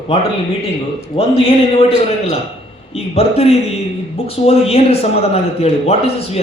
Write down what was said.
Quarterly meeting ಒಂದು ಏನು innovative ಇರಂಗಿಲ್ಲ. ಈಗ ಬರ್ತೀರಿ, ಈ ಬುಕ್ಸ್ ಓದಿ ಏನ್ರಿ ಸಮಾಧಾನ ಆಗುತ್ತೆ ಹೇಳಿ? What is this? We